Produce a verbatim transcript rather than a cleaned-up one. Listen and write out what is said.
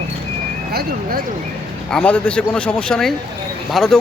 আমাদের দেশে কোনো সমস্যা নেই, ভারতেও।